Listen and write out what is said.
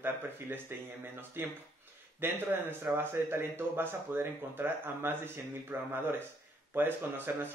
Perfiles TI en menos tiempo. Dentro de nuestra base de talento vas a poder encontrar a más de 100,000 programadores. Puedes conocer nuestro